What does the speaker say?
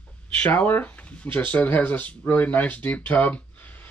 Shower, which I said has this really nice deep tub.